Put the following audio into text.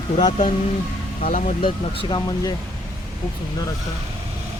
पुरातन कालामधलं नक्षीकाम म्हणजे खूप सुंदर असतं.